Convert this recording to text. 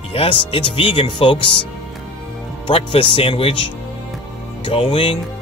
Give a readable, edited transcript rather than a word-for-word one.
Yes, it's vegan, folks. Breakfast sandwich going.